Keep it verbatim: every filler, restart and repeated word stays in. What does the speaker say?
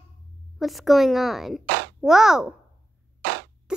What's going on? Whoa! The